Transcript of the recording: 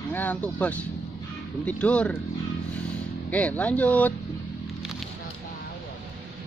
Ngantuk, bos. Belum tidur. Oke, lanjut.